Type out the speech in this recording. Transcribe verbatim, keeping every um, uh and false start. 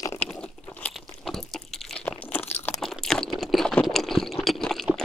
(no speech)